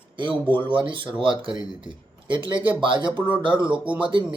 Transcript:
એવું બોલવાની શરૂઆત કરી દીધી. એટલે કે ભાજપનો ડર લોકોમાંથી.